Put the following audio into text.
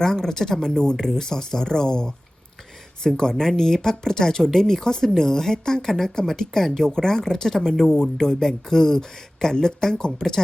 ร่างรัฐธรรมนูญหรือสสร ซึ่งก่อนหน้านี้พรรคประชาชนได้มีข้อเสนอให้ตั้งคณะกรรมาธิการยกร่างรัฐธรรมนูญ โดยแบ่งคือการเลือกตั้งของประชา